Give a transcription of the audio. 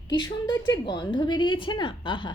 কি সুন্দর যে গন্ধ বেরিয়েছে না, আহা।